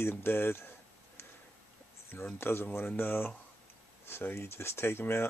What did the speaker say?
In bed and doesn't want to know, so you just take him out.